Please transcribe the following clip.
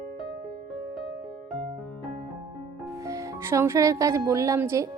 সংসারের কাজ বললাম যে।